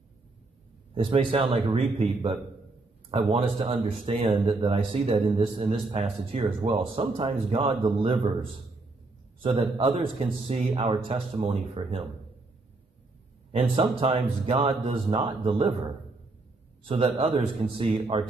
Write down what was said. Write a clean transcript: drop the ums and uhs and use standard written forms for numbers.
This may sound like a repeat, but I want us to understand that I see that in this passage here as well. Sometimes God delivers so that others can see our testimony for Him. And sometimes God does not deliver so that others can see our